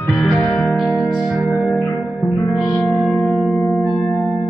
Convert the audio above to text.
(no speech)